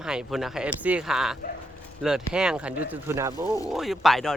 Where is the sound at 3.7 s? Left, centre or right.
Centre.